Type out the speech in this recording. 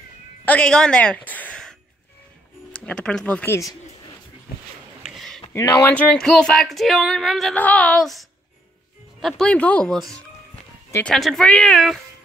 Okay, go in there. I got the principal's keys. No entering school faculty only rooms in the halls. That blames all of us. Detention for you.